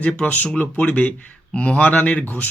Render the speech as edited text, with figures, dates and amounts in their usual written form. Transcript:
যে প্রশ্নগুলো পড়বে, মহারানীর ঘোষণা।